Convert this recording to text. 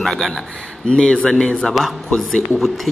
Bunagana neza neza bakoze.